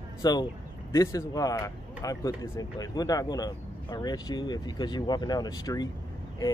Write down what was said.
So this is why I put this in place. We're not gonna arrest you because you're walking down the street.